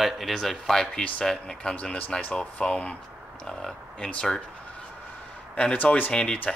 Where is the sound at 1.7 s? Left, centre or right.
Left; by 4.1 s centre.